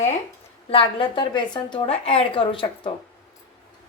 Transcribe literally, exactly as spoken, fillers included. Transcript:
लागलं तर बेसन थोडं ॲड करू शकतो.